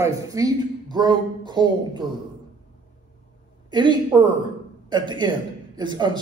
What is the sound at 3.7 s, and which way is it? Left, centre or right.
A man's voice, centre.